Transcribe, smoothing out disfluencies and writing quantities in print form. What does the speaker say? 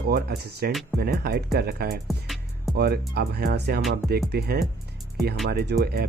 और असिस्टेंट मैंने हाइड कर रखा है। और अब यहाँ से हम अब देखते हैं कि हमारे जो ऐप।